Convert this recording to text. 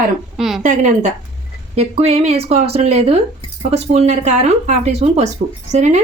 కారం తగినంత, ఎక్కువ ఏమి వేసుకో అవసరం లేదు. ఒక స్పూన్నర కారం, half tea spoon పసుపు, సరేనా?